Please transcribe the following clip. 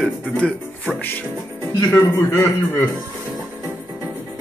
Fresh. Junge, Junge.